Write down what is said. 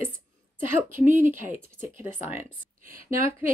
To help communicate particular science. Now, I've created